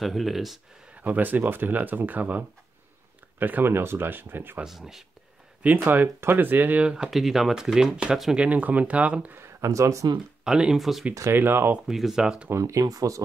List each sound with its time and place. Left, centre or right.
0.0 s speech: centre
0.9 s speech: right
4.6 s speech: centre
5.6 s speech: right
6.9 s speech: centre
8.5 s speech: centre
9.4 s speech: right
10.4 s speech: centre
11.3 s speech: right
11.9 s speech: centre
12.4 s speech: right